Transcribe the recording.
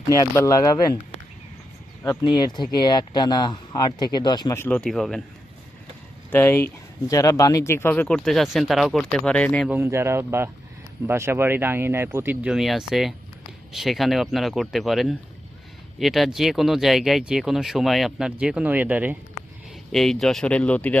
আপনি একবার লাগাবেন, আপনি এর থেকে একটানা 8 থেকে 10 মাস লতি পাবেন। তাই যারা বাণিজ্যিকভাবে করতে চাচ্ছেন তারাও করতে পারেন, এবং যারা বাসা বাড়ির আঙিনায় পতিত জমি আছে সেখানেও আপনারা করতে পারেন। এটা যে কোনো জায়গায় যে কোনো সময় আপনার যে কোনো ওয়েদারে এই যশোরের লতিরা।